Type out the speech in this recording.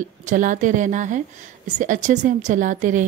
चलाते रहना है। इसे अच्छे से हम चलाते रहेंगे।